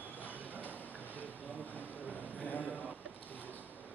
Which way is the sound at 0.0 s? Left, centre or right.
Left.